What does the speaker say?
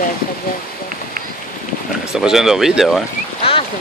Sto facendo video, eh. Ah.